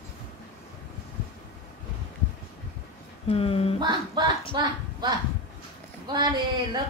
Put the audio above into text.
বাহ বাহ বাহ বাহ বাহ রে।